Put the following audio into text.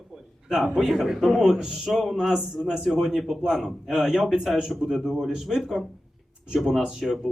Да, поїхали. Тому що у нас на сьогодні по плану? Я обіцяю, що буде доволі швидко, щоб у нас ще було.